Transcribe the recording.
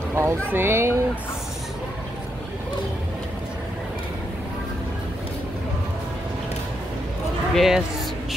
All Saints. Guess.